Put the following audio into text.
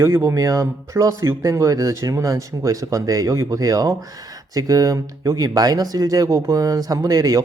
여기 보면 플러스 6 된 거에 대해서 질문하는 친구가 있을 건데 여기 보세요. 지금 여기 마이너스 1제곱은 3분의 1의.